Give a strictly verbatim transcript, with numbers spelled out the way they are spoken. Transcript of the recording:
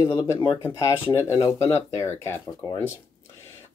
A little bit more compassionate and open up there, Capricorns.